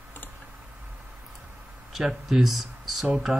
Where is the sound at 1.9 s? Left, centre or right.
Centre.